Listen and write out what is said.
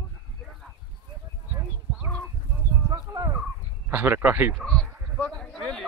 I'm recording. Really?